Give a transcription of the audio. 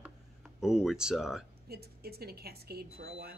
Oh, it's It's going to cascade for a while.